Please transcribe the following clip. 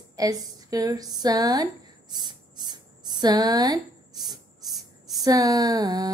S for sun, S, S, sun, S, S, sun.